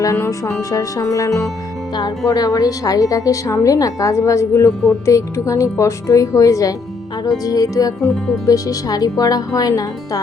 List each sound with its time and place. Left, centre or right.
0.0 s a woman's voice: left